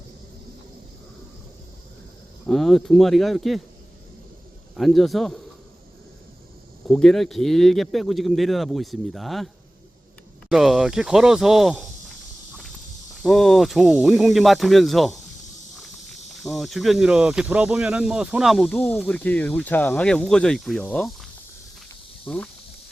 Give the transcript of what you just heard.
두 마리가 이렇게 앉아서 고개를 길게 빼고 지금 내려다보고 있습니다. 이렇게 걸어서 좋은 공기 맡으면서 주변 이렇게 돌아보면은 뭐 소나무도 그렇게 울창하게 우거져 있고요.